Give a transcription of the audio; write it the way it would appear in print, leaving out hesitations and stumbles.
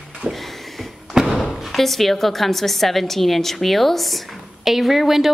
This vehicle comes with 17-inch wheels, a rear window